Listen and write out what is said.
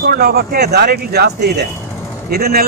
ಹೋಗೋಕ್ಕೆ ದಾರಿಗಳು ಜಾಸ್ತಿ ಇದೆ. ಇದನ್ನೆಲ್ಲ.